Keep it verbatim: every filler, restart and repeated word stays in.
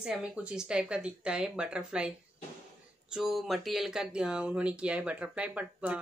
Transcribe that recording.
से हमें कुछ इस टाइप का दिखता है बटरफ्लाई, जो मटेरियल का उन्होंने किया है बटरफ्लाई, बट।